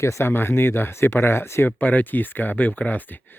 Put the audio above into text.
сама гнида, сепаратистка, аби вкрасти.